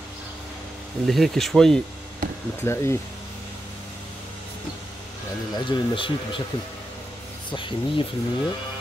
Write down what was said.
اللي هيك شوي بتلاقيه يعني العجل النشيط بشكل صحي 100%.